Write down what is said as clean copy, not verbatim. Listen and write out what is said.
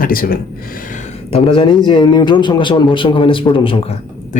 37। তো আমরা জানি যে নিউট্রন সংখ্যা সমান ভর সংখ্যা মাইনাস প্রোটন সংখ্যা। তো